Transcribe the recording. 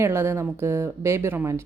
ഉള്ളത് നമുക്ക് baby romantic.